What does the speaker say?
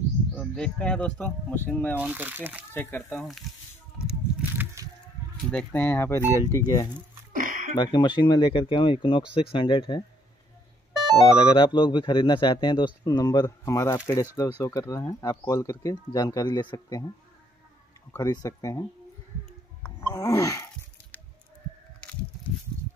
तो देखते हैं दोस्तों, मशीन में ऑन करके चेक करता हूँ, देखते हैं यहाँ पे रियलिटी क्या है। बाकी मशीन में लेकर के आऊँ, इक्विनॉक्स 600 है। और अगर आप लोग भी ख़रीदना चाहते हैं दोस्तों, नंबर हमारा आपके डिस्प्ले पर शो कर रहे हैं, आप कॉल करके जानकारी ले सकते हैं, ख़रीद सकते हैं।